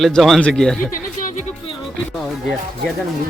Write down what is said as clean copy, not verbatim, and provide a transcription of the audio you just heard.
એટલે જ જવાનું છે ઘેર. ઘેર ઘેર.